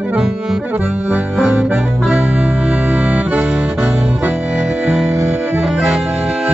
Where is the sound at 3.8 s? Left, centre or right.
Right.